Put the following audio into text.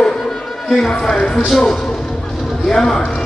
King of Fire, for sure. Yeah, man.